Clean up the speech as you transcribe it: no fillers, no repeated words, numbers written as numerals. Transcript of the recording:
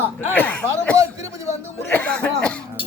வரும்போது திருப்பதி வந்து முருகன் பார்க்கலாம்.